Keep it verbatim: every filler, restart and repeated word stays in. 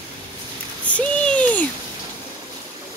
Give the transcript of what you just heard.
Sì!